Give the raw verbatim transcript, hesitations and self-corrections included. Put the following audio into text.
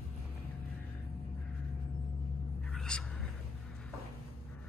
Here it is.